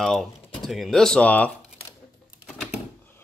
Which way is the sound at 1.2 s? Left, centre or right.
Left.